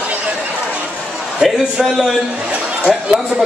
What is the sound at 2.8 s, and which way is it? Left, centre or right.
Speech, centre.